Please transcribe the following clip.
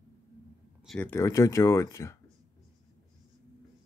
7888.